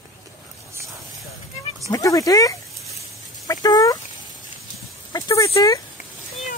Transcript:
मिट्टू बेटे, मिट्टू, मिट्टू बेटे।